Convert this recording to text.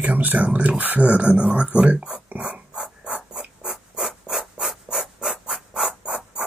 Comes down a little further than I've got it.